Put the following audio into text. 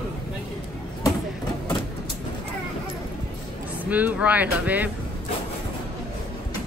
Smooth ride, huh, babe?